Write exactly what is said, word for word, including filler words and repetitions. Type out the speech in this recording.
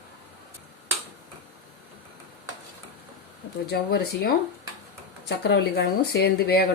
இப்போ ஜவ்வரிசியும் சக்கரவள்ளி கிழங்கும் சேர்ந்து வேக.